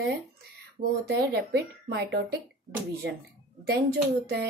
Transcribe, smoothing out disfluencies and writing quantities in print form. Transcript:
है वो होता है rapid mitotic division. Then जो होता है।